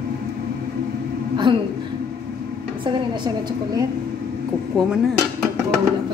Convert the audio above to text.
Ang sa gani na siya nga chocolate. Kuko man na. Kuko na.